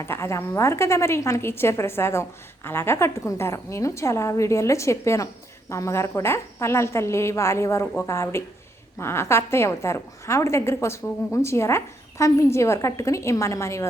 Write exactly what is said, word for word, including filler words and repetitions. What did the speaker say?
అది అమ్మవారు కదా మరి మనకి ఇచ్చారు ప్రసాదం, అలాగా కట్టుకుంటారు. నేను చాలా వీడియోల్లో చెప్పాను. మా అమ్మగారు కూడా పల్లాల తల్లి వాలేవారు ఒక ఆవిడ, మాకు అత్తయ్య అవుతారు. ఆవిడ దగ్గర పసుపు కుంకుమ చీర పంపించేవారు, కట్టుకుని ఇమ్మనమనేవారు.